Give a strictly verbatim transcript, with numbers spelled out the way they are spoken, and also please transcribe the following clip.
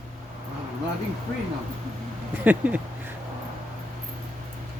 Nothing free now.